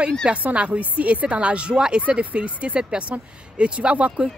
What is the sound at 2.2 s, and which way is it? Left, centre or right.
Speech, right.